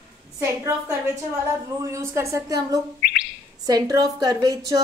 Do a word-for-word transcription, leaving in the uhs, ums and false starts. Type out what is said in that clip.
Centre of curvature वाला rule use कर सकते हैं हम लोग। Centre of curvature.